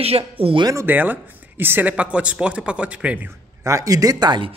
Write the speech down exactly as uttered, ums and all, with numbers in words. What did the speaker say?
O ano dela e se ela é pacote Sport ou pacote Premium. Tá? E detalhe,